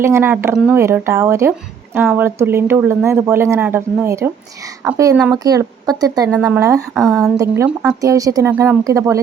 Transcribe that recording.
ഇങ്ങനെ അടർന്നു വരും കേട്ടോ. ആ ഒരു വെളുത്തുള്ളിന്റെ ഉള്ളിൽ നിന്ന് ഇതുപോലെ ഇങ്ങനെ അടർന്നു വരും. അപ്പോൾ നമുക്ക് എളുപ്പത്തിൽ തന്നെ നമ്മൾ എന്തെങ്കിലും അത്യാവശ്യത്തിനൊക്കെ നമുക്കിതുപോലെ.